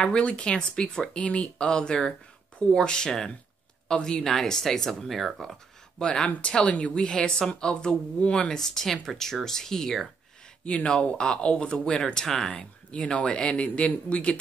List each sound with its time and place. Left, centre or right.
0.0 s speech: centre
5.9 s speech: centre
8.5 s speech: centre
10.6 s speech: left
12.9 s speech: left